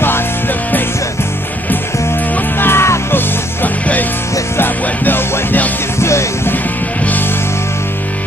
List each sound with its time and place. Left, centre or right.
2.6 s music: left
3.6 s music: left
5.9 s music: left